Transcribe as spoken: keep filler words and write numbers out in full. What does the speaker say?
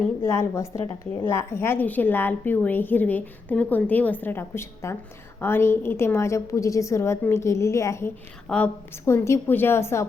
लाल वस्त्र टाकले. ला ह्या दिवशी लाल, पिवळे, हिरवे तुम्ही कोणतेही वस्त्र टाकू शकता. आणि इथे माझ्या पूजेची सुरुवात मी केलेली आहे. कोणती पूजा असं.